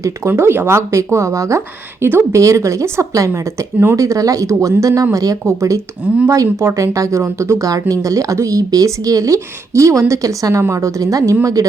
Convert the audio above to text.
ಇಟ್ಕೊಂಡು ಯಾವಾಗ ಬೇಕೋ ಆವಾಗ ಇದು ಬೇರುಗಳಿಗೆ ಸಪ್ಲೈ ಮಾಡುತ್ತೆ. ನೋಡಿದ್ರಲ್ಲ, ಇದು ಒಂದನ್ನು ಮರೆಯೋಕ್ಕೆ ಹೋಗಬೇಡಿ, ತುಂಬ ಇಂಪಾರ್ಟೆಂಟ್ ಆಗಿರುವಂಥದ್ದು ಗಾರ್ಡನಿಂಗಲ್ಲಿ. ಅದು ಈ ಬೇಸಿಗೆಯಲ್ಲಿ ಈ ಒಂದು ಕೆಲಸನ ಮಾಡೋದ್ರಿಂದ ನಿಮ್ಮ ಗಿಡ.